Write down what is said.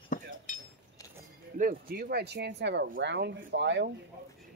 Luke, do you by chance have a round file?